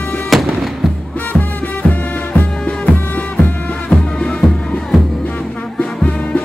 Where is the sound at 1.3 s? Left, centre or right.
Left.